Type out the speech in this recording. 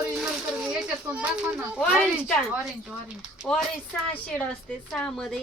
नंतर याच्यातून दाखवा ना. Orange का? Orange, orange. Orange सहा शेड असते, सहा मध्ये.